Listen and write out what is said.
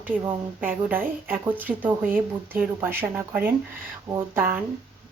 এবং প্যাগোডায় একত্রিত হয়ে বুদ্ধের উপাসনা করেন ও দান।